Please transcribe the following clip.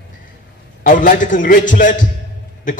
I would like to congratulate the